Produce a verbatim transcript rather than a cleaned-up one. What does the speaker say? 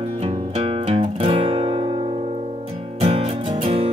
(no speech)